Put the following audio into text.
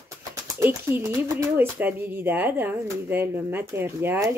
Equilibrio, estabilidad a nivel material.